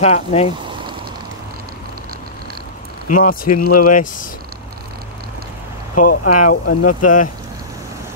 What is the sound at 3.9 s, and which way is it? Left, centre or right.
Speech, left.